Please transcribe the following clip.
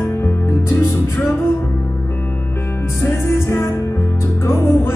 Into some trouble and says he's got to go away.